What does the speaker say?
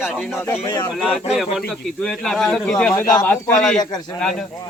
કાઢી નાખી. ભલા આદમી, અમને તો કીધું એટલે અમે તો કીધું, અમે તો વાત કરી. કરશે.